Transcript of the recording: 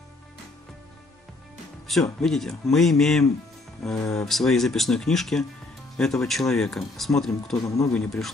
Все, видите, мы имеем в своей записной книжке этого человека. Смотрим, кто там много не пришло.